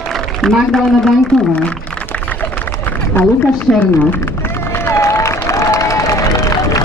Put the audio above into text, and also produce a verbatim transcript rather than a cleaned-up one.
Magdalena Danková a Lukáš Černák.